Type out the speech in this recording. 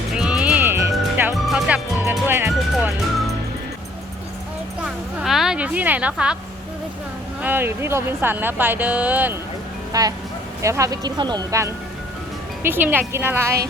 นี่ เขาจับมือกันด้วยนะทุกคน อยู่ที่ไหนแล้วครับ เอออยู่ที่โรบินสันแล้วไปเดิน ไป เดี๋ยวพาไปกินขนมกัน พี่คิมอยากกินอะไร?